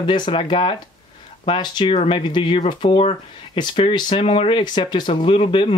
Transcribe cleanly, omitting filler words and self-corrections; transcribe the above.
This that I got last year or maybe the year before. It's very similar, except it's a little bit